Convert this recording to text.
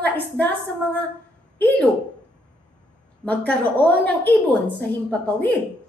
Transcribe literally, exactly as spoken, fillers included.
Isda sa mga ilog. Magkaroon ng ibon sa himpapawid.